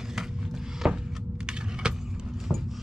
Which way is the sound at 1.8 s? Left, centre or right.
Centre.